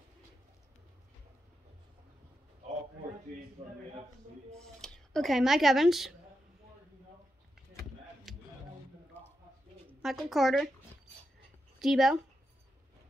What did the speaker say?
All 14 from the FC. Okay, Mike Evans. Michael Carter. Deebo.